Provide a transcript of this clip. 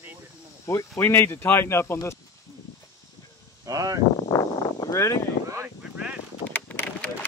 We need to tighten up on this. All right. We ready? All right, we're ready.